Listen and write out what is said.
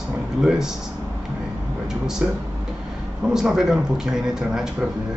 Ou inglês, aí vai de você. Vamos navegar um pouquinho aí na internet para ver.